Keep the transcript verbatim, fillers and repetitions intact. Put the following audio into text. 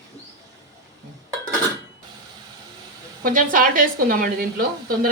కొంచెం సాల్ట్ వేసుకుందామండి దీంట్లో తొందరగా.